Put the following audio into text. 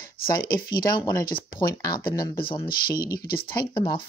So if you don't want to just point out the numbers on the sheet, you could just take them off.